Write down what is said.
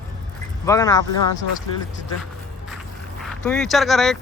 बघा ना, आपले माणसं बसलेले तिथं. तुम्ही विचार करा एक.